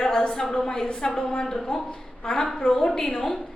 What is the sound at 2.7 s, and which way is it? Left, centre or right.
Speech, centre.